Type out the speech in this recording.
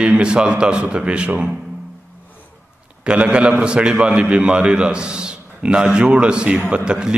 مثال تاسو ته پیښوم. کله کله پر سړي باندې بیماری راس، ناجوړ سي، په تکلیف.